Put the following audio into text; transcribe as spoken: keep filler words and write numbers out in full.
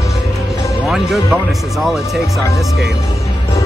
One good bonus is all it takes on this game.